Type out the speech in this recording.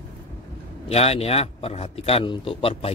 Ya, ini ya, perhatikan untuk perbaikan.